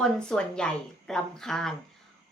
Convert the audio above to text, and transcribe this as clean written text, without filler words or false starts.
คนส่วนใหญ่รำคาญ